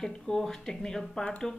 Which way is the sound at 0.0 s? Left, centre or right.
Centre.